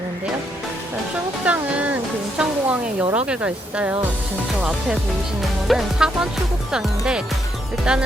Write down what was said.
되는데요. 일단 출국장은 그 인천공항에 여러 개가 있어요. 지금 저 앞에 보이시는 거는 4번 출국장인데 일단은.